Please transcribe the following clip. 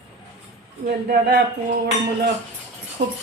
वेलदोडा पूड मुलं खूप.